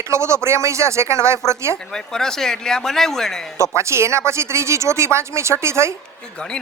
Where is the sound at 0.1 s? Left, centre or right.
Right.